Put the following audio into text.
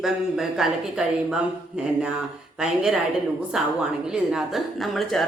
ഇപ്പം കലക്കി കഴിയുമ്പം എന്നാ ഭയങ്കരമായിട്ട് ലൂസാവുകയാണെങ്കിൽ ഇതിനകത്ത് നമ്മൾ.